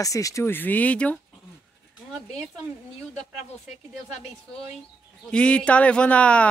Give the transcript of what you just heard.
Assistiu os vídeos. Uma bênção, Nilda, para você, que Deus abençoe. E tá levando a